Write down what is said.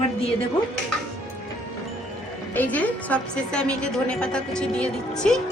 দিয়ে দেব। এই যে সব শেষে আমি এই যে ধনে পাতা কুচি দিয়ে দিচ্ছি।